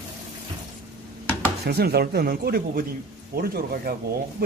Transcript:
생선을 다룰 때는 꼬리 부분이 오른쪽으로 가게 하고.